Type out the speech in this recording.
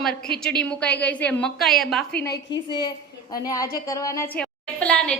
અમારે ખીચડી મુકાઈ ગઈ છે, મકાઈ બાફી નાખી છે અને આજે કરવાના છે થેપલા ને.